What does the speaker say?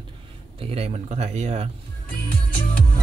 Thì ở đây mình có thể.